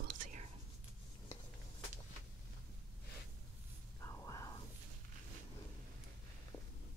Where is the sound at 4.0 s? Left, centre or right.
Centre.